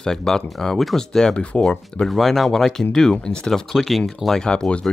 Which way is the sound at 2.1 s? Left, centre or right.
Centre.